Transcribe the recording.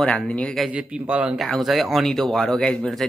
हानिदिने कि गाइज। यो पिम्पल आउँछ कि अनिदो भएर गाइज मेरो चाहिँ।